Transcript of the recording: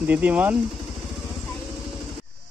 दीदी मन।